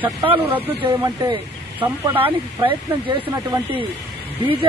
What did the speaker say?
చట్టాలు రద్దు చేయమంటే చంపడానికి ప్రయత్నం చేసినటువంటి బీజేపీ.